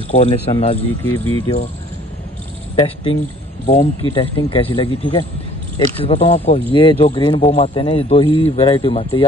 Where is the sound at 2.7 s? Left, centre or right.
Centre.